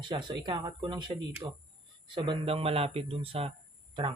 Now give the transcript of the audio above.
Siya. So ika-cut ko lang siya dito sa bandang malapit dun sa trunk.